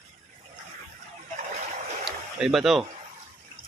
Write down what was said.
May bato.